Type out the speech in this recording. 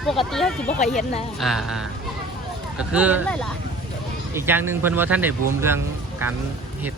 ปกติเขาสิบ่ค่อยเห็นนะ ก็คือ เห็นเลยล่ะ อีกอย่างหนึ่งเพิ่นว่าท่านได้บูมเรื่องการเฮ็ด